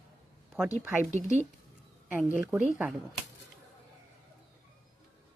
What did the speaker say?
45 degree angle করেই কাটবো।